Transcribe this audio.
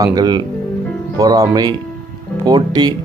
நாங்கள் பொறாமை, போட்டி.